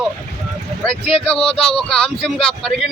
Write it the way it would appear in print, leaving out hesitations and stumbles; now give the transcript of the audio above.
ప్రత్యేక హోదా ఒక అంశంగా.